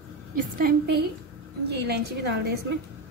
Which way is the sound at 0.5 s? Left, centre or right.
Right.